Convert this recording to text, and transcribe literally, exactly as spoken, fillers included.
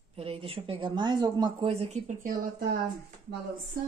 Peraí, deixa eu pegar mais alguma coisa aqui, porque ela tá balançando.